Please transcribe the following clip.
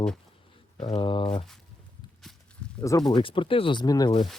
Зробили експертизу, змінили.